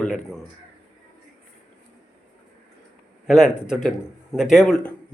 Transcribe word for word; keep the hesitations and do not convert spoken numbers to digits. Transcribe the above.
எடுத்துக்கோங்க. எல்லாம் எடுத்து தொட்டு எடுத்து இந்த டேபிள்.